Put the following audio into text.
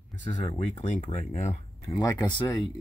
This is our weak link right now. And like I say,